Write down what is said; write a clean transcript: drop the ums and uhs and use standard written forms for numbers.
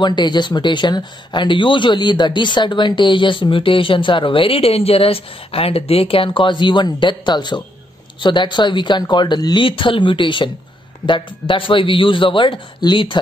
Advantageous mutation, and usually the disadvantageous mutations are very dangerous and they can cause even death also. So that's why we can call it lethal mutation. That's why we use the word lethal.